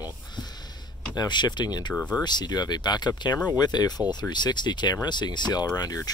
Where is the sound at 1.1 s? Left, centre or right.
Left.